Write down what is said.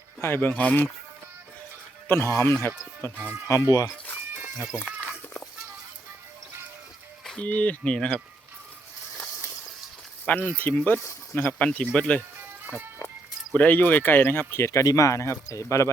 พาไปเบิ่งหอม ต้นหอมนะครับ ต้นหอม หอมบัวนะครับผม นี่นะครับ ปั่นถิ่มเบิดนะครับ ปั่นถิ่มเบิดเลยครับ ผู้ใดอยู่ใกล้ๆ นะครับ เขตกาดิมานะครับ ไอ้บาลา